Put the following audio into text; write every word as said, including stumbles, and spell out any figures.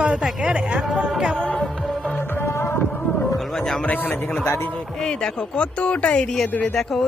জল থাকে। আর এখন কেমন বলবা যে আমরা এখানে যেখানে দাঁড়িয়ে, এই দেখো কতটা এরিয়া দূরে দেখো।